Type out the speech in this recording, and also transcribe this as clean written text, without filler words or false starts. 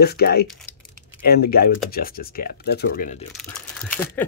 This guy and the guy with the Justice cap. That's what we're going to do.